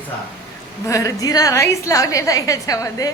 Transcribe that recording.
बर, जिरा राईस लावलेला आहे याच्यामध्ये.